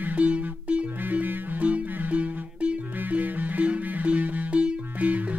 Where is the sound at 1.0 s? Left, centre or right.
Right.